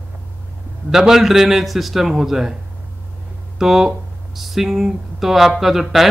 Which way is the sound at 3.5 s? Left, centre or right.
Centre.